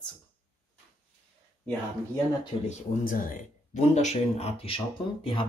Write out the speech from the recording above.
Wir haben hier natürlich unsere wunderschönen Artischocken, die habe